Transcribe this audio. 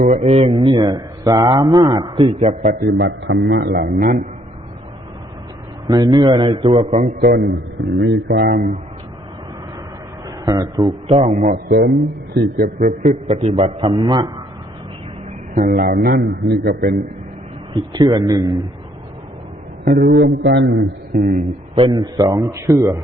ตัวเองเนี่ยสามารถที่จะปฏิบัติธรรมะเหล่านั้น ในเนื้อในตัวของตนมีความ ถูกต้องเหมาะสมที่จะประพฤติปฏิบัติธรรมะ เหล่านั้นนี่ก็เป็น อีกเชื่อหนึ่ง รวมกัน เป็นสองเชื่อ